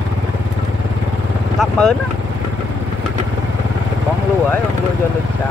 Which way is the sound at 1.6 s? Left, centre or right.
Centre.